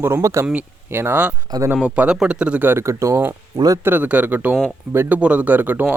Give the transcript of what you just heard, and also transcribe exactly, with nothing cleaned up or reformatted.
ரொம்ப கம்மி. ஏன்னா அதை நம்ம பதப்படுத்துறதுக்காக இருக்கட்டும், உலர்த்துறதுக்காக இருக்கட்டும், பெட்டு போடுறதுக்காக இருக்கட்டும்.